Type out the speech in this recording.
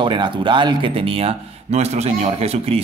Sobrenatural que tenía nuestro Señor Jesucristo.